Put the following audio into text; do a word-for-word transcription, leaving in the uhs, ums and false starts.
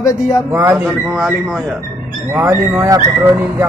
थी आप? ग्वाली। ग्वाली मोया। ग्वाली मोया पिपरौली।